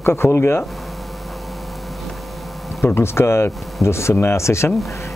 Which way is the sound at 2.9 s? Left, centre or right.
Left.